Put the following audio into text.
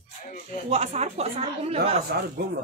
واسعاركم أسعار جملة بقى؟ لا، أسعار الجملة.